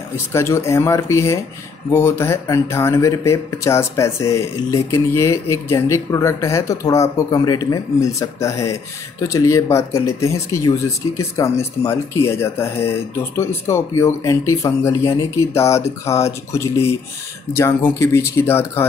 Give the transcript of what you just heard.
इसका जो MRP है वो होता है 98 रुपये 50 पैसे, लेकिन ये एक जेनरिक प्रोडक्ट है तो थोड़ा आपको कम रेट में मिल सकता है। तो चलिए बात कर लेते हैं इसकी यूजेस की, किस काम में इस्तेमाल किया जाता है। दोस्तों, इसका उपयोग एंटी फंगल यानी कि दाद, खाज, खुजली, जांघों के बीच की दाद खाज।